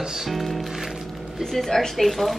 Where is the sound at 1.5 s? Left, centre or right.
Centre.